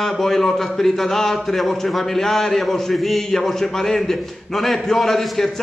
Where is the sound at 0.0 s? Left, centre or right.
Centre.